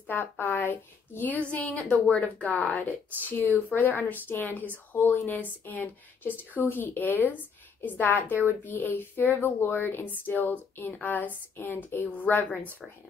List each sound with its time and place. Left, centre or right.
0.1 s a woman's voice: left